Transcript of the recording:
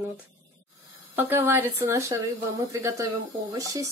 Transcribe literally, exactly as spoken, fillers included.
Пока варится наша рыба, мы приготовим овощи.